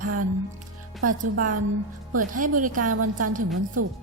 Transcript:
พันธ์ ปัจจุบันเปิดให้บริการวันจันทร์ถึงวันศุกร์